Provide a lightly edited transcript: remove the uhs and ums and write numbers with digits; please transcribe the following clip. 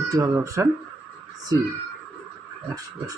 হবে option C, 100।